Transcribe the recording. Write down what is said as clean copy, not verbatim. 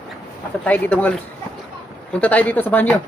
Pasok tayo dito mga lods. Punta tayo dito sa banyo.